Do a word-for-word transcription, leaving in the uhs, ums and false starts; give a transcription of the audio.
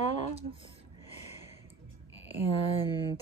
And